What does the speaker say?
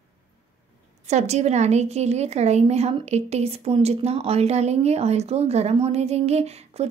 सब्जी बनाने के लिए कढ़ाई में हम 1 टीस्पून जितना ऑयल डालेंगे। ऑयल को गर्म होने देंगे। कुछ